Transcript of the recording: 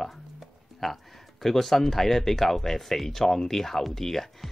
啊，佢個身體咧比較肥壯啲、厚啲嘅。